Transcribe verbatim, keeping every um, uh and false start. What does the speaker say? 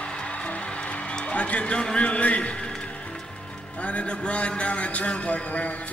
I'd get done real late. I ended up riding down that turnpike around.